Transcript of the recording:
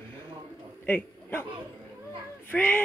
Hey, no. Fred!